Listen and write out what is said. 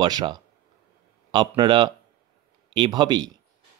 আপনারা এভাবেই।